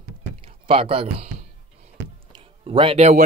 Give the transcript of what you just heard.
Firecracker. Right there where.